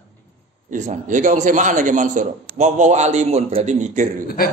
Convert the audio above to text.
Isan. Ya kok wong semaan lagi Mansur. Wa alimun berarti mikir.